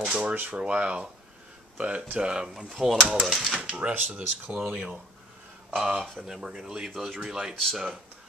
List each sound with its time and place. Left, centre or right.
0.0 s a sound: right
0.5 s speech: right; by 3.5 s centre
3.6 s speech: right
5.8 s speech: centre
6.9 s speech: centre
7.2 s speech: centre